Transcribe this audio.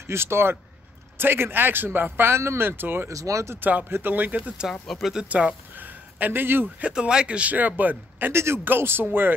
You start taking action by finding a mentor. It's one at the top. Hit the link at the top, up at the top. And then you hit the like and share button. And then you go somewhere.